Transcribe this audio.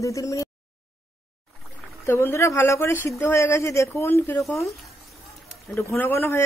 2-3 minute. তো বন্ধুরা ভালো করে সিদ্ধ হয়ে গেছে, দেখুন কিরকম একটু ঘন ঘন হয়ে।